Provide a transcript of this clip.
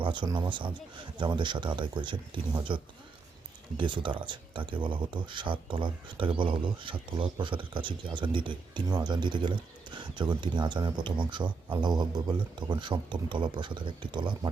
আসর নামাজ আজ জামাতের সাথে আদায় করেছেন। তিনি হযরত গেসুদারাজ। তাকে বলা হলো সাততলা প্রাসাদের কাছে গিয়ে আজান দিতে। তিনিও আজান দিতে গেলেন। যখন তিনি আজানের প্রথম অংশ আল্লাহু আকবর বললেন, তখন সপ্তম তলা প্রাসাদের একটি তলা।